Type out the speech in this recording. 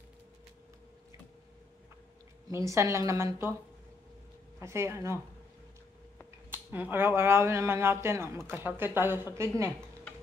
Minsan lang naman to. Kasi ano, ang araw-araw naman natin, magkasakit tayo sa kidney.